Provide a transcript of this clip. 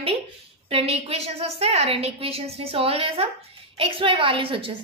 రెండు ఈక్వేషన్స్ వస్తాయి, ఆ రెండు ఈక్వేషన్స్ని సాల్వ్ చేసాం, XY values వచ్చేసాయి.